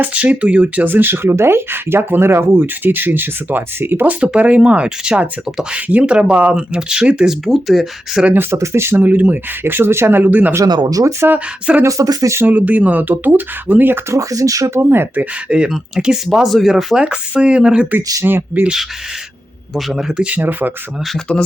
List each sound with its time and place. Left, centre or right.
0.0 s speech: right
7.4 s speech: centre
8.2 s speech: right
8.5 s speech: right
9.0 s speech: right
10.7 s speech: right
12.4 s speech: right
14.1 s speech: right
14.7 s speech: right
15.2 s speech: centre
18.2 s speech: right
19.7 s speech: centre
20.3 s speech: right
21.3 s speech: centre